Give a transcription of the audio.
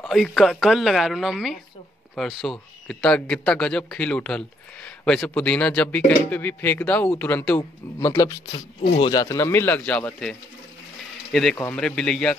कल लगा रहा ना मम्मी, परसों। कितना कितना गजब खिल उठल। वैसे पुदीना जब भी कहीं पे भी फेंक दा वो तुरंत मतलब वो हो जाते, नमी लग जावत है। ये देखो हमरे बिलैया।